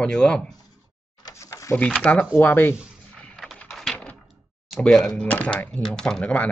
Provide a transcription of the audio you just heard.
Có nhớ không? Bởi vì tam giác OAB. Bây giờ lại giải hình học phẳng cho các bạn.